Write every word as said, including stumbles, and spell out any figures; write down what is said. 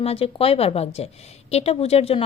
মাঝে কয়বার ভাগ যায়, এটা বোঝার জন্য।